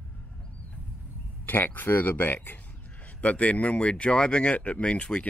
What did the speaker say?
Tack further back. But then when we're jibing it, it means we can